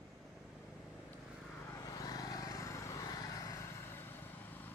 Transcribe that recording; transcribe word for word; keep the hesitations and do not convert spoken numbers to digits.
(no speech)